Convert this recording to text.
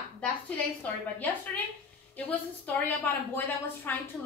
That's today's story. But yesterday, it was a story about a boy that was trying to